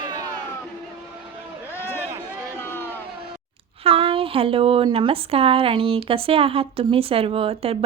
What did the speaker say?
हाय, hello, नमस्कार आणि कसे आहात तुम्ही सर्व? तर.